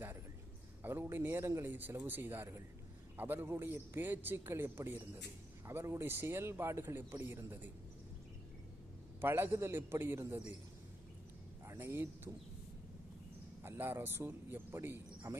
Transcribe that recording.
அவர்களுடைய நேரங்களை செலவு செய்தார்கள், அவர்களுடைய பேச்சுக்கள் எப்படி இருந்தது, அவர்களுடைய செயல்பாடுகள் எப்படி இருந்தது, பழகுதல் எப்படி இருந்தது, அனைத்தும் அல்லாஹ் ரசூல் எப்படி.